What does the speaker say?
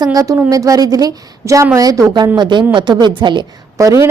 संघातून उमेदवारी दिली, ज्यामुळे दोघांमध्ये मतभेद झाले.